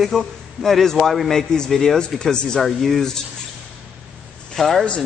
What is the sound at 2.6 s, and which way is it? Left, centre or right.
Speech, centre.